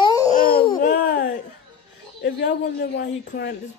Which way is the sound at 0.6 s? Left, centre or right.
Left.